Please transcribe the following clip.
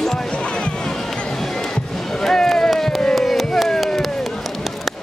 Hey!